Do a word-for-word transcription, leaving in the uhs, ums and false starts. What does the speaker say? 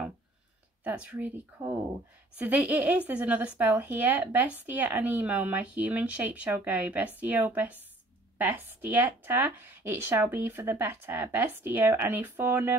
That's really cool. So the, it is, there's another spell here. Bestia animo, my human shape shall go. Bestio best, bestietta, it shall be for the better. Bestio anifornum.